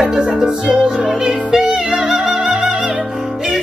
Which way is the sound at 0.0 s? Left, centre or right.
Centre.